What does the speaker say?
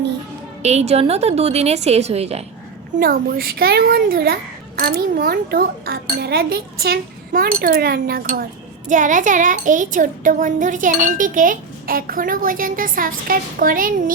এই জন্য তো দুদিনে শেষ হয়ে যায়। নমস্কার বন্ধুরা, আমি মন্টু, আপনারা দেখছেন মন্টুর রান্নাঘর। যারা যারা এই ছোট্ট বন্ধুর চ্যানেলটিকে এখনও পর্যন্ত সাবস্ক্রাইব করেননি।